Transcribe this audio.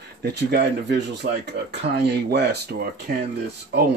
That you got individuals like Kanye West or Candace Owens.